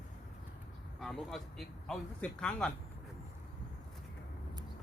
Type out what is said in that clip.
ลุกเอาอีก เอาอีกสัก 10 ครั้งก่อน